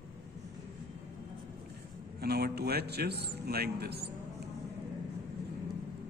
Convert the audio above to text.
And our 2H is like this.